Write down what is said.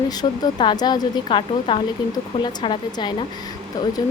সদ্য তাজা যদি কাটো তাহলে কিন্তু খোলা ছাড়াতে চায় না, তো ওই জন্য।